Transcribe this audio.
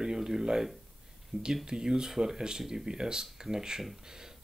Would you like Git to use for HTTPS connection?